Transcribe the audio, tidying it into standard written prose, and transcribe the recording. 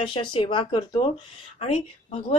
अशा सेवा करतो आणि भगवंत.